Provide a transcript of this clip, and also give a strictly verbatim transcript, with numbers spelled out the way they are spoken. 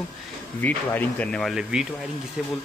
Wheat wiring करने वाले। Wheat wiring किसे बोलते?